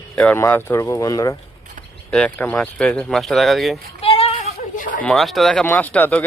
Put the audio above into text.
এবার মাছ ধরবো বন্ধুরা। এই একটা মাছ পেয়েছে, মাছটা দেখা দেখি, মাছটা দেখা, মাছটা তোকে।